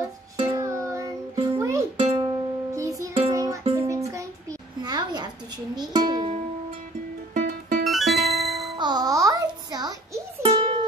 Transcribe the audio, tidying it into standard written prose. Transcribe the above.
Tune. Wait! Do you see the green one? If it's going to be... Now we have to tune the earring. Oh, it's so easy!